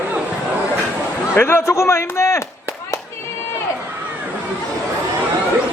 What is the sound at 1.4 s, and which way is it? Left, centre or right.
A man's voice, left.